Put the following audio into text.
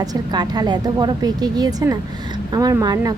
গাছের কাঁঠাল এত বড় পেকে গিয়েছে না, আমার মার না।